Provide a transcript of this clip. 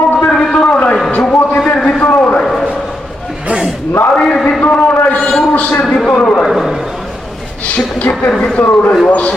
যুবকদের ভিতরেও নাই, যুবতীদের ভিতরেও নাই, নারীর ভিতরেও নাই, পুরুষের ভিতরেও নাই, শিক্ষিতের ভিতরেও নাই।